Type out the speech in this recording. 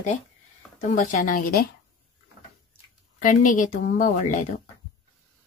ತುಂಬ ಚೆನ್ನಾಗಿದೆ, ಕಣ್ಣಿಗೆ ತುಂಬ ಒಳ್ಳೆಯದು.